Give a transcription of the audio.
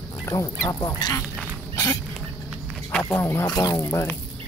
Come on, hop on. Hop on, hop on, buddy.